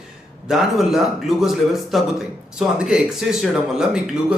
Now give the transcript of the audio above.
దానివల్ల glucose levels తగ్గుతాయి. So అందుకే ఎక్సర్సైజ్ చేయడం వల్ల మీ గ్లూకోజ్